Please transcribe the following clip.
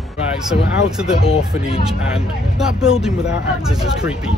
Right, so we're out of the orphanage, and that building without actors is creepy.